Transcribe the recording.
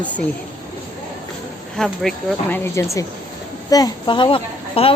Hub Recruitment Agency. Te, pahawak. Pahawak.